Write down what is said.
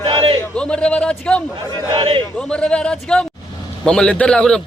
కోమర్రవి అరాచకం, కోమర్రవి అరాచకం. మమ్మల్ని ఇద్దరు లేకుండా.